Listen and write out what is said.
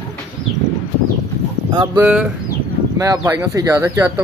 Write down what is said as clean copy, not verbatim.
अब मैं आप भाइयों से इजाज़त चाहता हूँ।